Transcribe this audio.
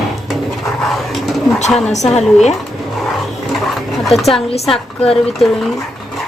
छान असं हलवूया. आता चांगली साखर वितळून.